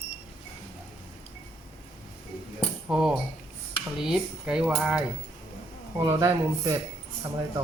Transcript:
Hold sleeve guide wire พอเราได้มุมเสร็จทำอะไรต่อ